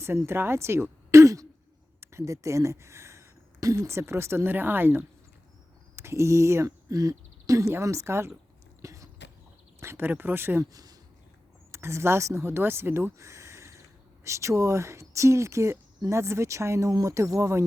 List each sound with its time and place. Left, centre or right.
0.0 s speech: right
6.0 s speech: right
8.8 s cough: right
9.8 s speech: right
10.1 s speech: right
10.6 s speech: right
11.7 s speech: right